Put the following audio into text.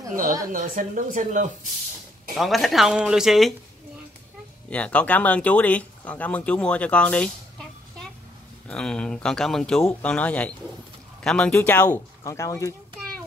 Con ngựa xinh đúng xinh luôn. Con có thích không Lucy? Dạ, con cảm ơn chú đi. Con cảm ơn chú mua cho con đi. Ừ, con cảm ơn chú, con nói vậy. Cảm ơn chú Châu. Con cảm ơn chú.